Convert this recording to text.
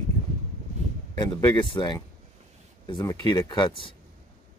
And the biggest thing is the Makita cuts.